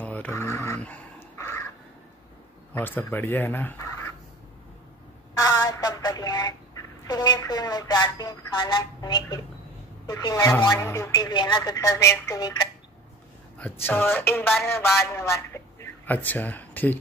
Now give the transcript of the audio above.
और सब बढ़िया है ना? हाँ, सब बढ़िया है। चलिए फिर मैं जाती हूँ खाना खाने के लिए, क्योंकि मेरा मॉर्निंग ड्यूटी भी है ना, तो थोड़ा रेस्ट भी कर। अच्छा। तो इस बारे में बाद में बात करें। अच्छा, ठीक।